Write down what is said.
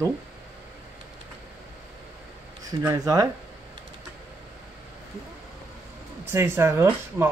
Je suis dans les airs. Tu sais, ça rush. Bon.